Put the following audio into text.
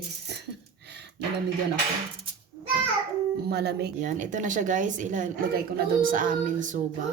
Nalamigan ako. Malamig. Yan. Ito na siya, guys. Ilalagay ko na doon sa amin soba.